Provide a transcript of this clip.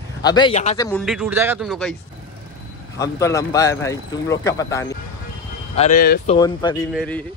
अबे यहाँ से मुंडी टूट जाएगा तुम लोग का। हम तो लंबा है भाई, तुम लोग का पता नहीं। अरे सोनपरी मेरी।